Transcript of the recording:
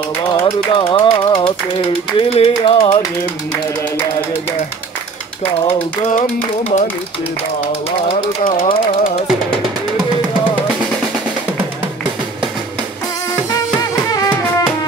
Dağlarda sevgili yarim nerelerde? Kaldım duman içi dağlarda sevgili yarim.